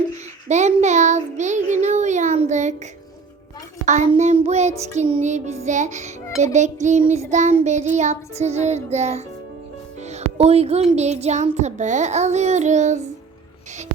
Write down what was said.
Bembeyaz bir güne uyandık. Annem bu etkinliği bize bebekliğimizden beri yaptırırdı. Uygun bir cam tabağı alıyoruz.